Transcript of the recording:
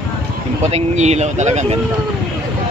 Yung puting ilaw talaga, ganda.